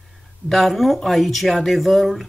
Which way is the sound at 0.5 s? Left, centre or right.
Centre.